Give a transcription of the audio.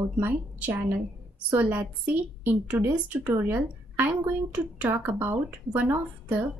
My channel. So let's see, in today's tutorial I am going to talk about one of the